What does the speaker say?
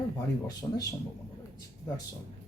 ভারী বর্ষণের সম্ভাবনা রয়েছে। That's all.